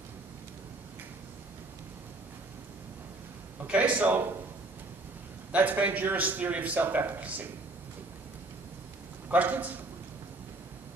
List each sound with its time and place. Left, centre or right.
3.6 s a man's voice: right
5.5 s a man's voice: right
9.3 s a man's voice: right